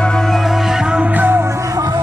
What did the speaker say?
I'm going home.